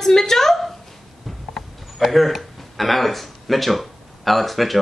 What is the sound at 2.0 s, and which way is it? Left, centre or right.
A woman's voice, centre.